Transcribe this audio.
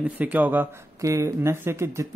इससे क्या होगा कि नेक्स्ट है कि।